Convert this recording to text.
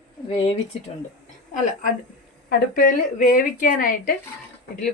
വേവിച്ചിട്ടുണ്ട്. അല്ല, അടുപ്പയിൽ വേവിക്കാനായിട്ട് ഇഡ്ഡലി.